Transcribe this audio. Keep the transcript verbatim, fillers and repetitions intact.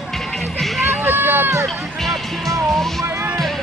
That's it, Catherine. Keep it up, kiddo, all the way in.